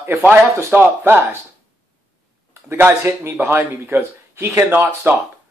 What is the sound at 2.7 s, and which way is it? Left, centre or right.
Speech, right.